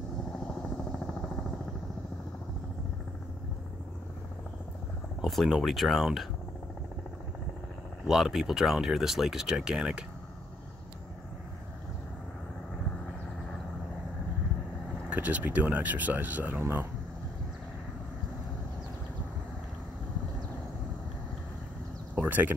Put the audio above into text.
Hopefully nobody drowned. A lot of people drowned here. This lake is gigantic. Could just be doing exercises, I don't know. Or taking